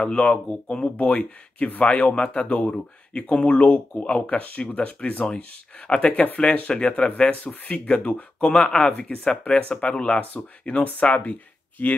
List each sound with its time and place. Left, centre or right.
0.0 s speech: left
0.8 s speech: left
2.4 s speech: left
3.9 s speech: left
4.4 s speech: left
10.8 s speech: left
11.8 s speech: left